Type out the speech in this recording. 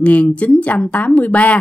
1983.